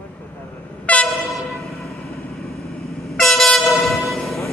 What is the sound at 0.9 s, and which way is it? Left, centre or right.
Train, left.